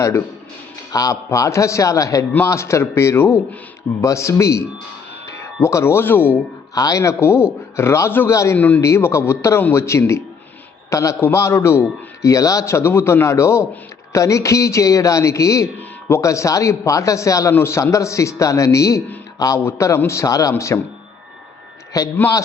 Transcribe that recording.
ఆ పాఠశాల head master పేరు బస్బీ. ఒకరోజు ఆయనకు రాజుగారి నుండి ఒక ఉత్తరం వచ్చింది. తన కుమారుడు ఎలా చదువుతున్నాడో తనిఖీ చేయడానికి ఒకసారి పాఠశాలను సందర్శిస్తానని ఆ ఉత్తరం సారాంశం. హెడ్.